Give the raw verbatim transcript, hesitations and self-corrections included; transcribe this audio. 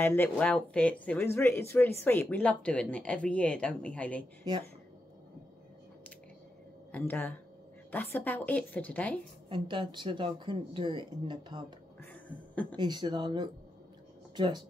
Little outfits. It was re- it's really sweet. We love doing it every year, don't we, Hayley? Yep. And uh, that's about it for today. And Dad said I couldn't do it in the pub. He said I look dressed.